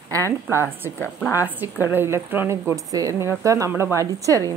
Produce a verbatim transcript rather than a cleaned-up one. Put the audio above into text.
And plastic. പ്ലാസ്റ്റിക്കുകൾ, electronic goods എന്നിവയൊക്കെ നമ്മൾ വലിച്ചെറിയുന്ന.